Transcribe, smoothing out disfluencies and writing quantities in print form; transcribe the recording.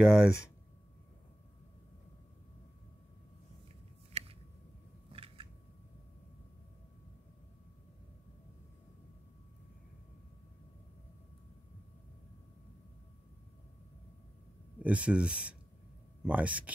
Guys. This is my